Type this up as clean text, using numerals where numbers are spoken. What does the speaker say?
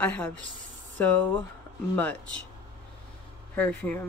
I have so much perfume.